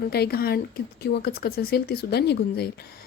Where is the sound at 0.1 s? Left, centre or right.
Left.